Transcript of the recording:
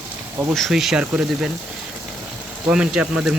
অবশ্যই শেয়ার করে দেবেন, কমেন্টে আপনাদের।